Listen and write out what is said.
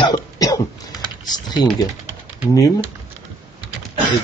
String num.